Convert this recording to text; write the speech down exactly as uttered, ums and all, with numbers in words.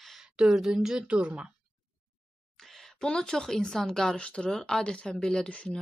Dördüncü, durma. Bunu çox insan qarışdırır. Adətən belə düşünür.